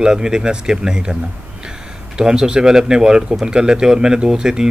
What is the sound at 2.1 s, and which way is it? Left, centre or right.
Speech, centre.